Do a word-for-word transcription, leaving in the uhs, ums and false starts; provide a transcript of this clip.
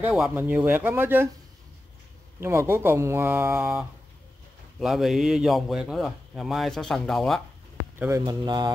Kế hoạch mình nhiều việc lắm đó chứ, nhưng mà cuối cùng uh, lại bị dồn việc nữa rồi. Ngày mai sẽ sần đầu đó, tại vì mình.